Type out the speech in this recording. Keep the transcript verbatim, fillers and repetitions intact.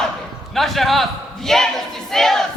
Наше гасло! В єдності сила!